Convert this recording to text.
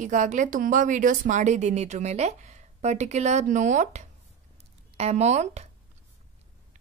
ಈಗಾಗಲೇ ತುಂಬ ವೀಡಿಯೋಸ್ ಮಾಡಿದ್ದೀನಿ ಇದ್ರ ಮೇಲೆ. Particular note, amount.